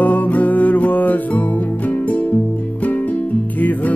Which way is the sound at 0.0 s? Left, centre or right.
Left.